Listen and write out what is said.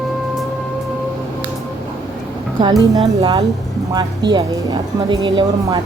खाली ना लाल माती आहे, आतमध्ये गेल्यावर माती.